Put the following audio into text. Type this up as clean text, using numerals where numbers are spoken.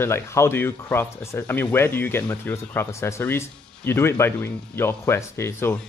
Like, how do you craft, I mean, where do you get materials to craft accessories? You do it by doing your quest, okay? So